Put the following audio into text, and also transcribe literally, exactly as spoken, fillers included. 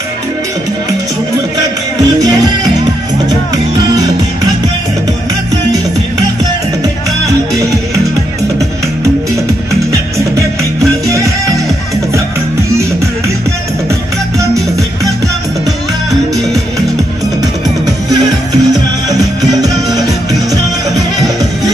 (no speech)